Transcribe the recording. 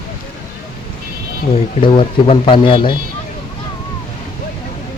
इकडे वरती पण पाणी आलंय.